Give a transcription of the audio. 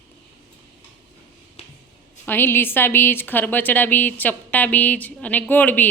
અહીં લીસા બીજ, ખરબચડા બીજ, ચપટા બીજ અને ગોળ બીજ.